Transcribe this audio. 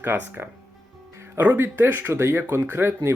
Казка. Робіть те, що дає конкретний.